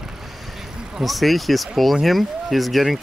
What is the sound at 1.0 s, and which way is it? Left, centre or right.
Speech, centre.